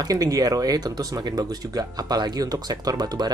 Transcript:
Semakin tinggi ROE tentu semakin bagus juga, apalagi untuk sektor batubara.